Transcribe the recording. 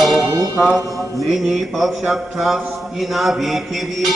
Духа, нині і повсякчас, і на віки віків.